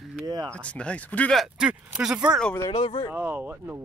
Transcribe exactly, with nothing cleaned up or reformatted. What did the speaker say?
Yeah. That's nice. We'll do that. Dude, there's a vert over there, another vert. Oh, what in the